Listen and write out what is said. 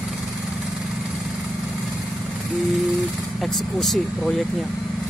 Dieksekusi proyeknya.